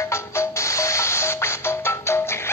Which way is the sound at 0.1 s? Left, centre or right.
Left.